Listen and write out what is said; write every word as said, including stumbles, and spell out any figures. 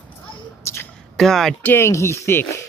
God dang, he's thick.